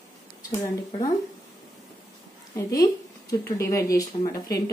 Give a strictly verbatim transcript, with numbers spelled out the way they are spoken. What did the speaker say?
చూడండి, ఇప్పుడు ఇది జుట్టు డివైడ్ చేసిన అనమాట. ఫ్రంట్.